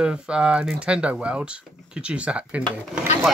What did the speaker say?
Of Nintendo World. You could use that, couldn't you?